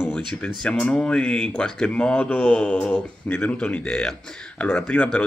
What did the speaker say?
Ci pensiamo noi, in qualche modo mi è venuta un'idea. Allora, prima però